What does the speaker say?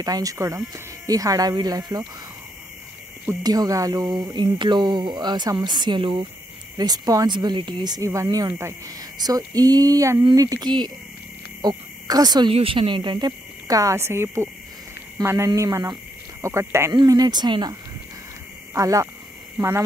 కేటాయించుకోవడం. ఈ హడావిడి లైఫ్లో ఉద్యోగాలు, ఇంట్లో సమస్యలు, రెస్పాన్సిబిలిటీస్ ఇవన్నీ ఉంటాయి. సో ఈ అన్నిటికీ ఒక్క సొల్యూషన్ ఏంటంటే కాసేపు మనల్ని మనం ఒక 10 minutes అయినా అలా మనం.